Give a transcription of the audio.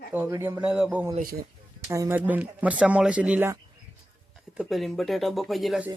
તો વિડીયો બનાવી બહુ મળે છે. અહીં મારી બેન મરચાં મળે છે લીલા, તો પેલી બટેટા બફાઈ ગયેલા છે.